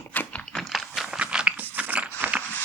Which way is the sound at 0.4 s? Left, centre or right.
Centre.